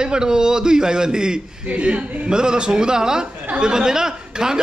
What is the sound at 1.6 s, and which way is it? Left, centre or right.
A man's voice, right.